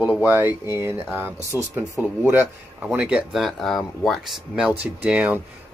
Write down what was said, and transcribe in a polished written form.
Away in a saucepan full of water. I want to get that wax melted down.